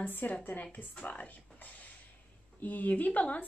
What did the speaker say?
Balansirate neke stvari. I vi balansirate.